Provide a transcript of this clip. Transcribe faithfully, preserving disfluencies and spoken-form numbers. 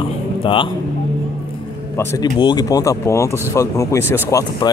Tá? Passeio de bug ponta a ponta, vocês vão conhecer as quatro praias.